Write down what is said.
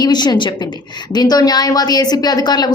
ఈ విషయం చెప్పింది. దీంతో న్యాయవాది ఏసీబీ అధికారులకు